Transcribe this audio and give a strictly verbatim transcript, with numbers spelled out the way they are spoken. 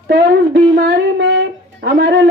तो उस बीमारी में हमारे।